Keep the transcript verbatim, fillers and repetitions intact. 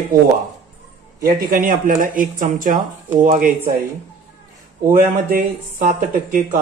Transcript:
ओवा. या ठिकाणी आपल्याला एक चमचा ओवा घ्यायचा आहे. ओव्यामध्ये सात टक्के.